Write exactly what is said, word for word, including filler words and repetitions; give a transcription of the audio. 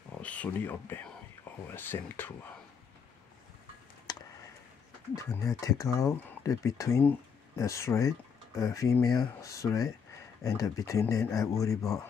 Or three of them, or same two. When I take out the between the thread, uh, female thread, and between them I worry about.